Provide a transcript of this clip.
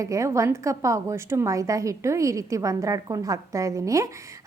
1 cup ಆಗುವಷ್ಟು ಮೈದಾ ಹಿಟ್ಟು ಈ ರೀತಿ ಒಂದ್ರಾಡ್ಕೊಂಡು ಹಾಕ್ತಾಯಿದ್ದೀನಿ.